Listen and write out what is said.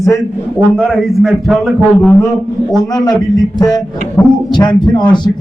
Onlara hizmetkarlık olduğunu, onlarla birlikte bu kentin aşık.